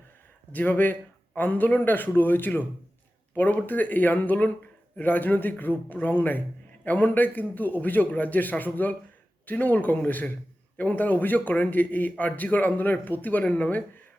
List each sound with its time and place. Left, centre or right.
0.5 s a man's voice: left